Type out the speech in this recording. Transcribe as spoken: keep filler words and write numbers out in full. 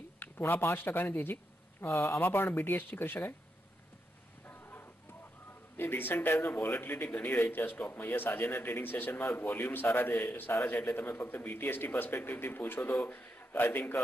પોણા પાંચ ટકાની તેજી. આમાં પણ બીટીએસટી કરી શકાય? એ રિસન્ટ ટાઈમમાં વોલેટિલિટી ઘણી રહી છે આ સ્ટોકમાં. યસ, આજના ટ્રેડિંગ સેશનમાં વોલ્યુમ સારા છે સારા છે એટલે તમે ફક્ત બીટીએસટી પર્સપેક્ટિવથી પૂછો તો I think.